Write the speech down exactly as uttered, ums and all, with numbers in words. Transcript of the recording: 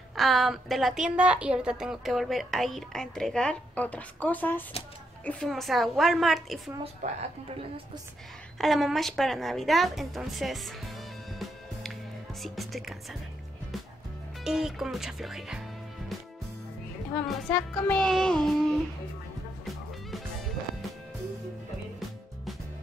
Um, de la tienda y ahorita tengo que volver a ir a entregar otras cosas. Y fuimos a Walmart y fuimos a comprarle unas cosas a la mamá para Navidad. Entonces, sí, estoy cansada y con mucha flojera. Vamos a comer.